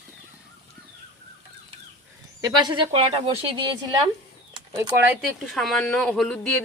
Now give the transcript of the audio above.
এপাশে যে কড়াটা বসিয়ে দিয়েছিলাম, ওই কড়াইতে একটু সামান্য হলুদ দিয়ে।